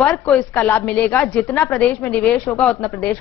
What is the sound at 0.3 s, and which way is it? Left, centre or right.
A woman's voice, left.